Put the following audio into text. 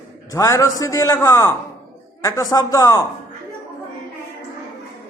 ঝয় রশ্মি দিয়ে লেখো একটা শব্দ।